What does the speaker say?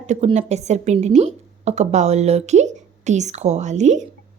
పట్టుకున్న పెసరపిండిని ఒక బౌల్లోకి తీసుకోవాలి.